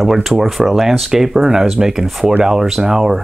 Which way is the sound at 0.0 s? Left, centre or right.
Centre.